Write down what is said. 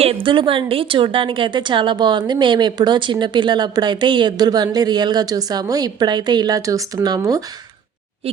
ఎద్దుల బండి చూడడానికి అయితే చాలా బాగుంది. మేము ఎప్పుడో చిన్నపిల్లలప్పుడు అయితే ఈ ఎద్దుల బండి రియల్ గా చూసాము. ఇప్పుడైతే ఇలా చూస్తున్నాము.